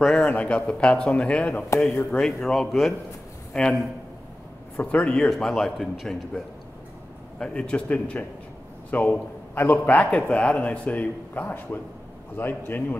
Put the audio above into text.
Prayer, and I got the pats on the head. Okay, you're great, you're all good. And for 30 years, my life didn't change a bit. It just didn't change. So I look back at that and I say, gosh, was I genuinely